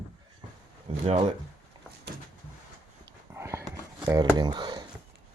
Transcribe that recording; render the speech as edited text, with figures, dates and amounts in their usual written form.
Взяли Ерлінг.